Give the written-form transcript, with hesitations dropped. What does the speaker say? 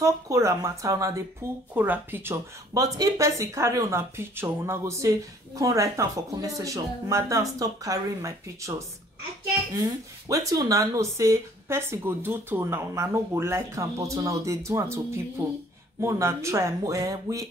Talk Korah matter, una dey pull Korah picture. But if person carry una picture, una go say, come write am for comment section, "Madam, stop carrying my pictures." Wetin una know say person go do to una, una no go like am, but una go dey do am to people. Make una try, we.